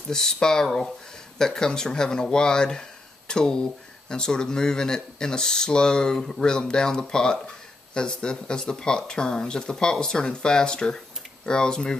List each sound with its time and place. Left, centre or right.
0.1 s speech: centre